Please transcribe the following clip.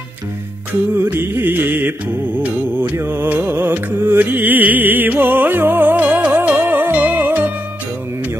그리부려 그리워요.